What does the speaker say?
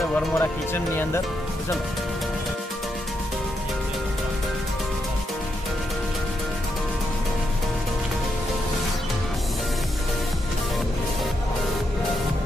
વરમોરા કિચનની અંદર. તો ચલો.